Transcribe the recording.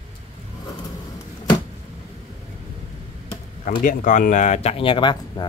Cắm điện còn chạy nha các bác.